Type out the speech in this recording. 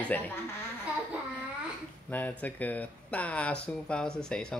谁？爸爸。那这个大书包是谁送？